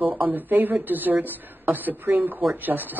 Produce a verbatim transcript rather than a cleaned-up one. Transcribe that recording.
On the favorite desserts of Supreme Court justices.